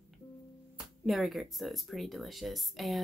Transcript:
No regrets, though, it's pretty delicious. And